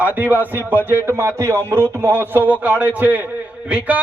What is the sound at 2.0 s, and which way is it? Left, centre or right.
A man's voice, right.